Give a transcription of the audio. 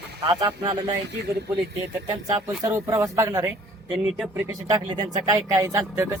आज आपण आलेलो आहे जेजुरी पूल येथे, तर त्यांचा आपण सर्व प्रवास बघणार आहे. त्यांनी टपरी कशी टाकली, त्यांचा काय काय चालतं, कसं.